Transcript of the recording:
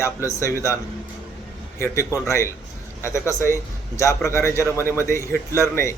आपलं संविधान हे टिकून राहील. आता कसं आहे, ज्या प्रकारे जर्मनीमध्ये हिटलरने.